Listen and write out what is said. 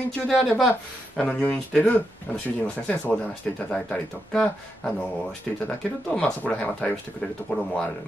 院中であれば、入院してる主治医の先生に相談していただいたりとか、していただけると、そこら辺は対応してくれるところもある。